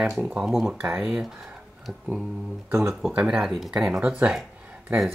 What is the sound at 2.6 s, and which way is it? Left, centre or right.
Speech, right.